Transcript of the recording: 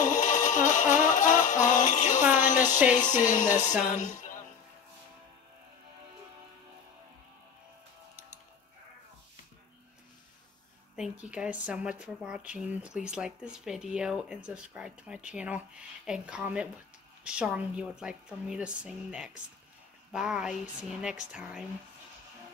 Oh, oh, oh, oh, find us chasing the sun. Thank you guys so much for watching. Please like this video and subscribe to my channel and comment what song you would like for me to sing next. Bye. See you next time.